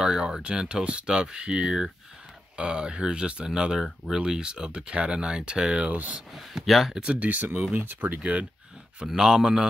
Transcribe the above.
Dario Argento stuff here. Here's just another release of The Cat o' Nine Tails. Yeah, it's a decent movie. It's pretty good. Phenomena.